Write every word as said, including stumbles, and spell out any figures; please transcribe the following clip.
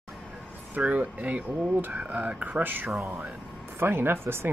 Through a old uh, Crestron. Funny enough, this thing